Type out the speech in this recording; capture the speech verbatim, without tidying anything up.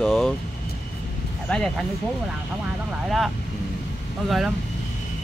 Được. Bây giờ thành nó xuống mà làm không ai bắt lại đó. Ừ. Có ghê lắm.